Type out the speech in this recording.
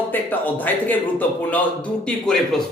প্রত্যেকটা অধ্যায় থেকে গুরুত্বপূর্ণ দুটি করে প্রশ্ন।